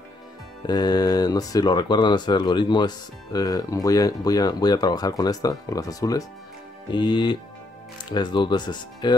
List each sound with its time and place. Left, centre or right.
0.7 s speech: centre